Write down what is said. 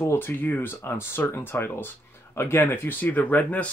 To use on certain titles. Again, if you see the redness